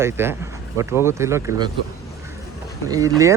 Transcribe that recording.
ಐತೆ, ಬಟ್ ಹೋಗುತ್ತಿಲ್ಲ, ಕೇಳಬೇಕು ಇಲ್ಲಿ.